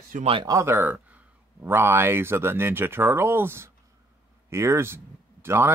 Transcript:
To my other Rise of the Ninja Turtles. Here's